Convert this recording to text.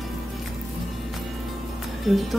여기도.